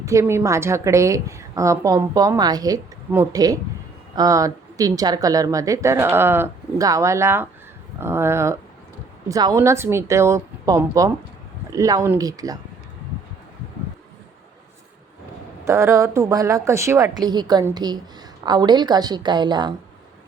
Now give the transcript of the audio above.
इथे मी माझ्याकडे पॉमपॉम आहेत मोठे 3-4 कलरमध्ये, तर गावाला जाऊनच मी तो पॉमपॉम लावून घेतला. तर तुम्हाला कशी वाटली ही कंठी? आवडेल का शिकायला?